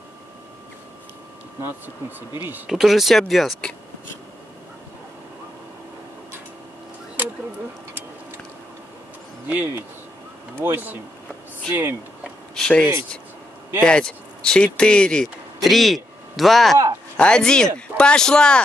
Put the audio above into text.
15 секунд, соберись. Тут уже все обвязки. 9, 8, 7, 6, 5, 4, 3, 2, 1. Пошла!